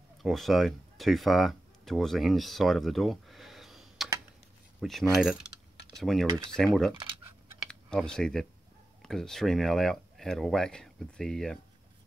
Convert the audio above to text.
or so too far towards the hinge side of the door, which made it so when you assembled it, obviously that because it's 3 mil out of whack with the